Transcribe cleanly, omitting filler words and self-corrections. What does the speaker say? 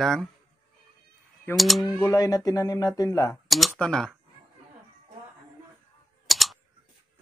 Lang. Yung gulay na tinanim natin la, kumusta na?